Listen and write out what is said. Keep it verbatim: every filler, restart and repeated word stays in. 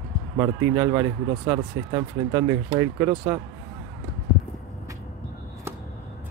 Martín Álvarez Brosar se está enfrentando a Israel Crosa.